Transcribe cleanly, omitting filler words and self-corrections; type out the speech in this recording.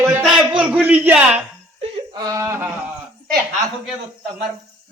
બધાય પોલ ખુલી ગયા. આહા. એ હા, શું કે તો તમાર.